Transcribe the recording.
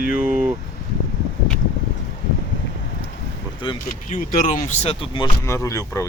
Бортовим комп'ютером, все тут можна на рулі управляти.